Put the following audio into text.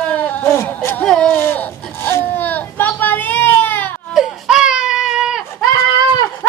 બાપા રે.